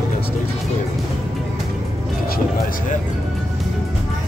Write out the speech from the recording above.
And Stacy's family. Get you a nice hat.